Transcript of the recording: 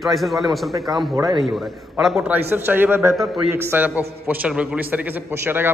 Triceps वाले muscle पे काम हो रहा है नहीं हो रहा है। और आपको ट्राइसेप्स चाहिए भाई बेहतर, तो ये एक्सरसाइज आपको पोस्चर बिल्कुल इस तरीके से पोस्चर रहेगा।